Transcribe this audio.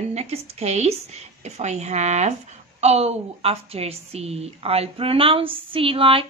Next case, if I have O after C, I'll pronounce C like.